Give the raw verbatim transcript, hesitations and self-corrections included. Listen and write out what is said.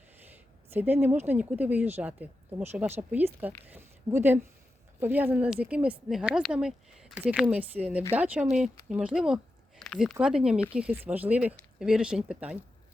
В цей день не можна нікуди виїжджати, тому що ваша поїздка буде пов'язана з якимись негараздами, з якимись невдачами і, можливо, з відкладенням якихось важливих вирішень питань.